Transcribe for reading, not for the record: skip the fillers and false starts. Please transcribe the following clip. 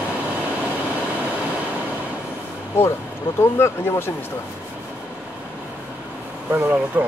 Ora, rotonda, andiamo a sinistra. Prendo la rotonda.